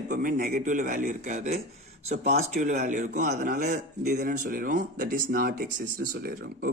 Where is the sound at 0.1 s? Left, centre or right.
Right.